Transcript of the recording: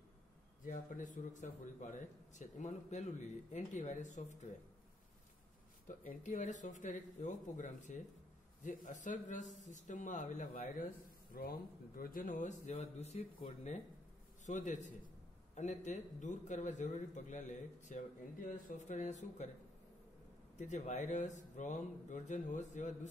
જે આપણને સુરક્ષા પૂરી પાડે છે. એમાંનું પહેલું લઈએ એન્ટીવાયરસ સોફ્ટવેર. તો એન્ટીવાયરસ સોફ્ટવેર એક એવો પ્રોગ્રામ છે જે અસરગ્રસ્ત સિસ્ટમમાં આવેલા વાયરસ, વર્મ, ટ્રોજન હોર્સ જેવા દૂષિત કોડને શોધે છે અને તે દૂર કરવા જરૂરી પગલાં લે છે. એન્ટીવાયરસ સોફ્ટવેર શું કરે કે જે વાયરસ, વર્મ, ટ્રોજન હોર્સ જેવા